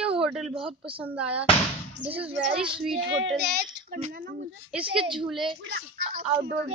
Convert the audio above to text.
Hotel बहुत पसंद आया। This is very sweet hotel. इसके झूले आउटडोर।